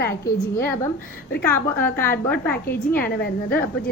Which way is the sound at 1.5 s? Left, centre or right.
Centre.